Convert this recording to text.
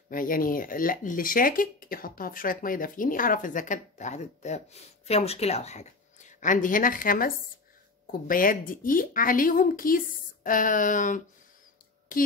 يعني اللي شاكك يحطها في شوية مية دافيين يعرف إذا كانت فيها مشكلة أو حاجة. عندي هنا 5 كوبايات دقيق عليهم كيس.